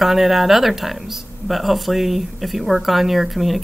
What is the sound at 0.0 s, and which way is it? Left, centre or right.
Speech, centre.